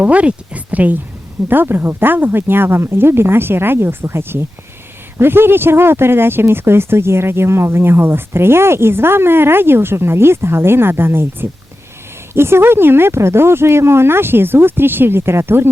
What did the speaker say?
Говорить Стрий. Доброго, вдалого дня вам, любі наші радіослухачі. В ефірі чергова передача міської студії радіомовлення «Голос Стрия» і з вами радіожурналіст Галина Данильців. І сьогодні ми продовжуємо наші зустрічі в літературній